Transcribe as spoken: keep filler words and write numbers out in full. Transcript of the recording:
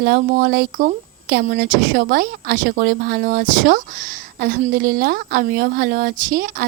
আসসালামু আলাইকুম, কেমন আছো সবাই? আশা করি ভালো আছো। আলহামদুলিল্লাহ, আমিও ভালো আছি।